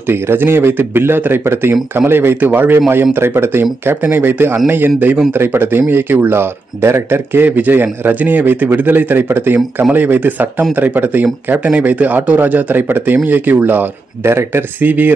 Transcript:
ரஜினியை வைத்து பில்லா திரைப்படத்தையும், கமலை வைத்து வாழ்வே மாயம் திரைப்படத்தையும், கேப்டனை வைத்து அன்னை என் தெய்வம் திரைப்படத்தையும் இயக்கியுள்ளார். டைரக்டர் கே விஜயன் ரஜினியை வைத்து விடுதலை திரைப்படத்தையும், கமலை வைத்து சட்டம் திரைப்படத்தையும், கேப்டனை வைத்து ஆட்டோ ராஜா திரைப்படத்தையும் இயக்கியுள்ளார். Director CV.